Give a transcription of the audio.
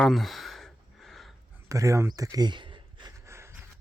Прям такий.